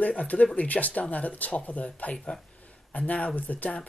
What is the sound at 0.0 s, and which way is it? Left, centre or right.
Speech, left.